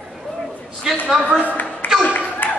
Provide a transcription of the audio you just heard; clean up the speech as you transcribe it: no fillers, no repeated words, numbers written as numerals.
Skit number 2.